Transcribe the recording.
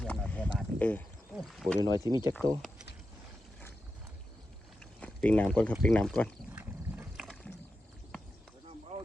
เออ โบน้อยๆ สิมีจักโต เป่งน้ำก่อนครับ เป่งน้ำก่อน